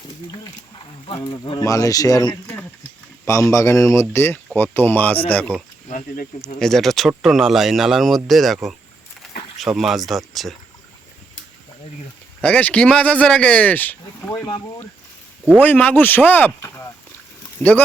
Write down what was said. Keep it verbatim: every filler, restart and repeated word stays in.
মালয়েশিয়ার পাম বাগানের মধ্যে কত মাছ দেখো। এই যে একটা ছোট্ট নালা, এই নালার মধ্যে দেখো সব মাছ ধরছে। রাকেশ, কি মাছ আছে রাকেশ? কই মাগুর? কই মাগুর সব দেখো।